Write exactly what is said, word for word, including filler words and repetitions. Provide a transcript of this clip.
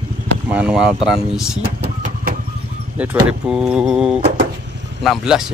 Manual transmisi. Ini dua ribu enam belas.